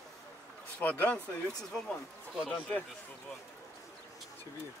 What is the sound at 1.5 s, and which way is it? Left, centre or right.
Speech, centre.